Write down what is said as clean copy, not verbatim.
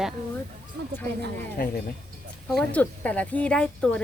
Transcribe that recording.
มันจะเป็นอะไร ใช่เลยไหม เพราะว่าจุดแต่ละที่ได้ตัว